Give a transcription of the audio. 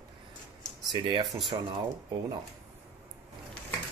Se ele é funcional ou não.